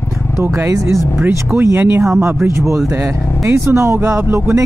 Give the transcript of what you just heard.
तो गाइज इस ब्रिज को येनिहामा ब्रिज बोलते हैं। नहीं सुना होगा आप लोगों ने।